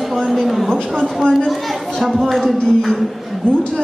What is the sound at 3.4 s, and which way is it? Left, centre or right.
Speech, left.